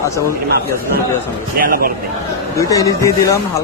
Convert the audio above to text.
আচ্ছা, দুইটা ইলিশ দিয়ে দিলাম।